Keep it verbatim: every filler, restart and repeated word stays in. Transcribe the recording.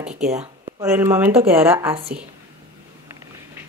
Que queda. Por el momento quedará así.